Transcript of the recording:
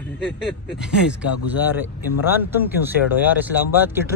इसका गुजार है। इमरान तुम क्यों सैड हो यार? इस्लामाबाद की।